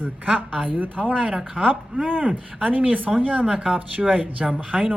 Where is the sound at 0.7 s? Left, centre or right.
Right.